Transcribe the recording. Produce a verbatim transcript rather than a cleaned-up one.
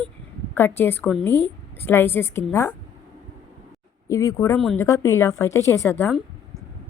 Cut చేసుకోండి slices కింద. ఇవి కూడా ముందుగా పీల్ ఆఫ్ అయితే చేసేద్దాం.